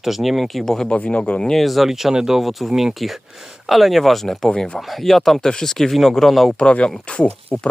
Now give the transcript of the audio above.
Też nie miękkich, bo chyba winogron nie jest zaliczany do owoców miękkich, ale nieważne, powiem wam. Ja tam te wszystkie winogrona uprawiam,